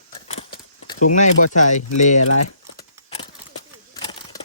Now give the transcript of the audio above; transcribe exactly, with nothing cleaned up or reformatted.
ส่งในบ่ใส่เลอะไร